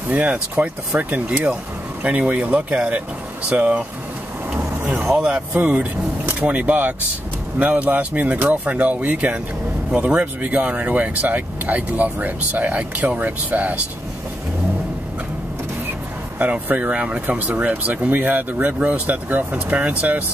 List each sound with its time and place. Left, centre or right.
0.1 s speech: right
5.1 s speech: centre
5.5 s speech: right
16.3 s speech: right